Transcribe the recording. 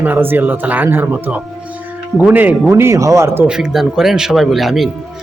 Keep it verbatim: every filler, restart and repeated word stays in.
রাদিয়াল্লাহু তাআলা আনহার মতো গুণে গুণী হওয়ার তৌফিক দান করেন। সবাই বলে আমিন।